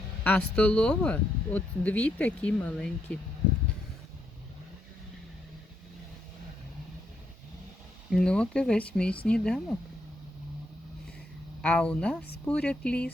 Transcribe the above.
А столова от дві такі маленькі. Ну, от і весь мій сніданок. А у нас поряд ліс.